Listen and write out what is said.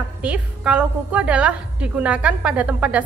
Aktif, kalau kuku adalah digunakan pada tempat.